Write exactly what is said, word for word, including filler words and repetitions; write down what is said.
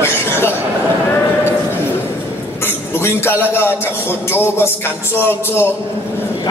Bekuyinkalakatha, Khodoba, Sigansonso.